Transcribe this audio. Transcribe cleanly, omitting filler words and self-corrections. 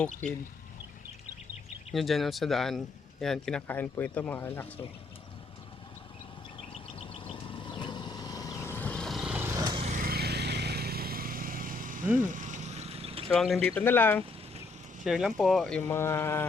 Bukid nyo dyan sa daan. Yan, kinakain po ito mga alak. So, So hanggang dito na lang. Share lang po yung mga